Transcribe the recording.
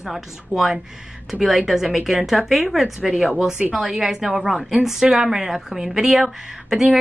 Not just one to be like, does it make it into a favorites video? We'll see. I'll let you guys know over on Instagram or in an upcoming video. But thank you guys.